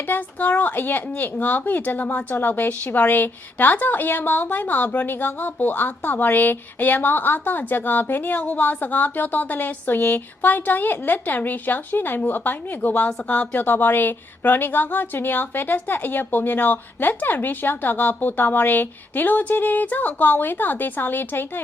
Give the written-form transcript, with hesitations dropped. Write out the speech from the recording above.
Fairtex ကတော့အရပ်အမြင့်9ပေတလက်မကျော်လောက်ပဲရှိပါတယ်။ဒါကြောင့်အရန်မောင်းပိုင်းမှာဘရိုနီကာကပိုအားသာပါတယ်။အရန်မောင်းအားသာချက်ကဘယ်နေရာကိုပါစကားပြောတော့တယ်လဲဆိုရင် Fighter ရဲ့လက်တံရီရောက်ရှိနိုင်မှုအပိုင်းတွေကိုပါစကားပြောတော့ပါတယ်။ဘရိုနီကာက Junior Fairtex ထက်အရပ်ပိုမြင့်တော့လက်တံရီရောက်တာကပိုသာပါတယ်။ဒီလိုအခြေအနေတွေကြောင့်အကွာဝေးသာသေချာလေးထိန်းနိုင်